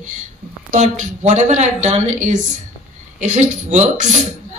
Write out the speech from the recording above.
But whatever I've done is, if it works.